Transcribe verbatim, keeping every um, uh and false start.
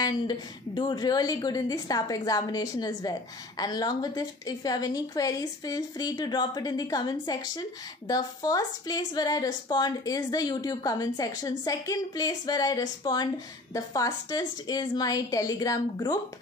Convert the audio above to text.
And do really good in the SNAP examination as well. And along with it, if you have any queries, feel free to drop it in the comment section. The first place where I respond is the YouTube comment section. Second place where I respond the fastest is my Telegram group.